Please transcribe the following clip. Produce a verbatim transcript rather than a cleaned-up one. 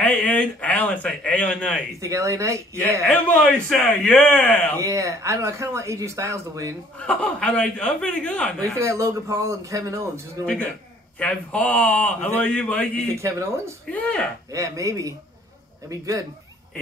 A N, I want to say A L Knight. You think L A Knight? Yeah. Everybody say yeah. Yeah. I don't know. I kind of want A J Styles to win. How do I? I'm pretty good on that. What do you think about Logan Paul and Kevin Owens? Who's going to win that? Kevin Paul. How about you, Mikey? You think Kevin Owens? Yeah. Yeah, maybe. That'd be good.